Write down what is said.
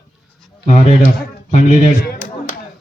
हा रेड, चांगली रेड.